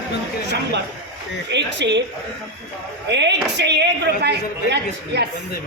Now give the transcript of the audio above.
100, 101, 101 रुपये. यस.